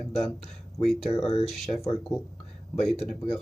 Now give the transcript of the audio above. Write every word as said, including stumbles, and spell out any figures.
Attendant, waiter, or chef or cook. Ba ito na.